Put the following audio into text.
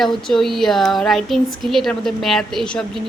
হচ্ছে ওই writing skill, এটার মধ্যে ম্যাথ এইসব জিনিস।